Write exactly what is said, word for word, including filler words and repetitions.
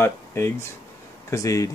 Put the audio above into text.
Eggs, because they.